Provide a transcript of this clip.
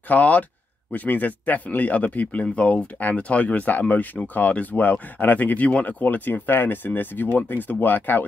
card, which means there's definitely other people involved, and the tiger is that emotional card as well. And I think if you want equality and fairness in this, if you want things to work out